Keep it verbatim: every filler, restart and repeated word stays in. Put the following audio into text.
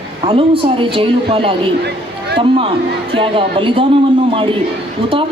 ಹಲವು ಸಾರಿ ಜೈಲು ಪಾಲಾಗಿ ತಮ್ಮ ತ್ಯಾಗ ಬಲಿದಾನವನ್ನು ಮಾಡಿ ಹುತಾತ್ಮ.